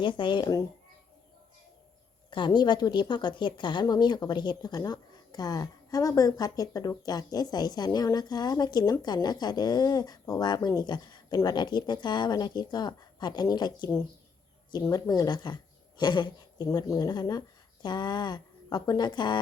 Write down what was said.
ยายใส ค่ะ มีวัตถุดิบเฮาก็เฮ็ดค่ะ คันบ่มีเฮาก็บ่ได้เฮ็ดเนาะค่ะเนาะ ค่ะ พามาเบิ่งผัดเผ็ดปลาดุกจากยายใสแชนแนลนะคะ มากินนำกันนะคะเด้อ เพราะว่ามื้อนี้ก็เป็นวันอาทิตย์นะคะ วันอาทิตย์ก็ผัดอันนี้ละกิน กินหมดมื้อแล้วค่ะ กินหมดมื้อนะคะเนาะ จ้า ขอบคุณนะคะ